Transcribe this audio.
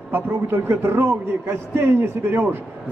Попробуй только дрогни, костей не соберешь.